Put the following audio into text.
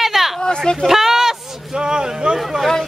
Pass!